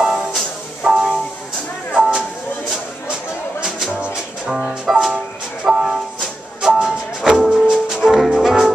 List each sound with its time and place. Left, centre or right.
0.0 s music: centre
2.0 s a sound: centre
4.5 s music: centre
5.1 s music: centre